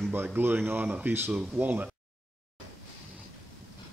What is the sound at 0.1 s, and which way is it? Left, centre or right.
Speech, right.